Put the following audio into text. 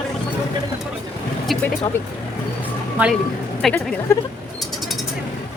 Chickpet shopping ಮಳೆಯಲ್ಲಿ cycle ಚೆನ್ನಾಗಿದೆ.